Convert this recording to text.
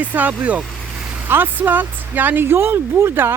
Hesabı yok. Asfalt yani yol burada.